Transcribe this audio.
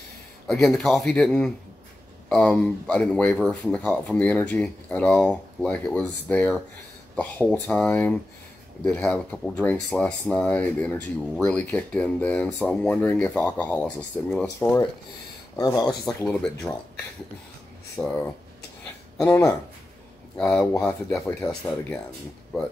Again, the coffee didn't, I didn't waver from the energy at all. Like, it was there the whole time. I did have a couple drinks last night. The energy really kicked in then. So I'm wondering if alcohol is a stimulus for it, or if I was just like a little bit drunk. So I don't know. I will have to definitely test that again. But